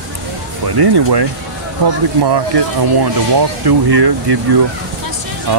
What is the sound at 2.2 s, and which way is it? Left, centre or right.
Speech, right.